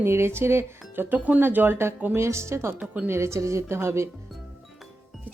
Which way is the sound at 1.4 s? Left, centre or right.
Right.